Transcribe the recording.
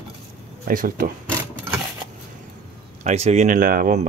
Ahí soltó. Ahí se viene la bomba.